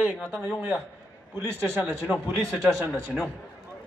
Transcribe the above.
ང་ཏང་ཡོང་ཡ། པུ་ལིས་སི་ཊེ་ཤན་ལ་ཕྱིན་ནོ། པུ་ལིས་སི་ཊེ་ཤན་ལ་ཕྱིན་ནོ།